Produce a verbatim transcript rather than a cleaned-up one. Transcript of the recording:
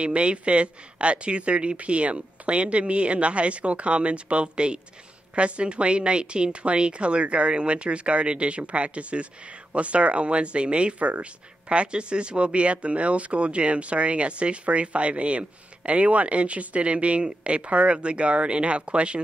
May fifth at two thirty p m Plan to meet in the high school commons both dates. Creston twenty nineteen twenty Color Guard and Winters Guard Edition practices will start on Wednesday, May first. Practices will be at the middle school gym starting at six forty-five a m Anyone interested in being a part of the guard and have questions